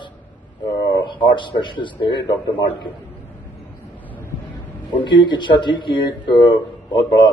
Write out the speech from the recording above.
Heart specialist थे doctor Mandke. उनकी एक इच्छा थी कि एक बहुत बड़ा